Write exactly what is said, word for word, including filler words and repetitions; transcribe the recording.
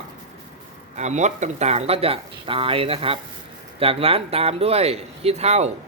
มดต่างๆก็จะตายนะครับ จากนั้นตามด้วยขี้เถ้า